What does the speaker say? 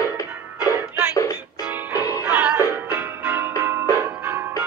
Thank you, Jesus.